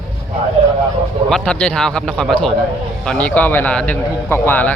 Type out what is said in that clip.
วัดทับยายเท้าครับนครปฐมตอนนี้ก็เวลา1 ทุ่มกว่าๆแล้ว